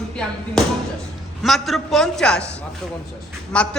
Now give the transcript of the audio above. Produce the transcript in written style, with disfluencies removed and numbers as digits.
আমি দিব 50। মাত্র 50? মাত্র 50। মাত্র।